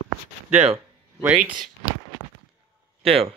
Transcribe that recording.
There. Wait. There.